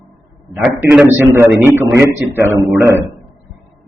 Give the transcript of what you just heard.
டாக்டரிடம் சென்று அதை நீக்க முயற்சித்தாலும் கூட.